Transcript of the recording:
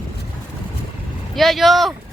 Yo yo.